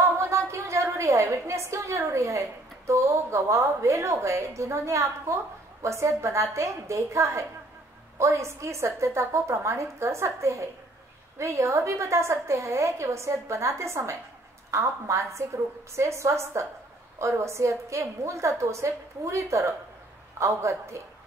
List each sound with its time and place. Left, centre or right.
0.2 s a woman's voice: right